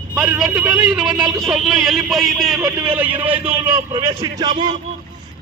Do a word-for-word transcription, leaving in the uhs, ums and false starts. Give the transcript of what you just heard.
మరి రెండు వేల ఇరవై నాలుగు సంవత్సరం వెళ్ళిపోయింది, రెండు వేల ఇరవై ఐదులో ప్రవేశించాము.